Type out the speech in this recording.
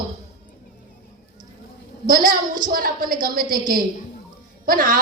ભલે આ મૂછવાળા આપણને ગમે તે કે, પણ.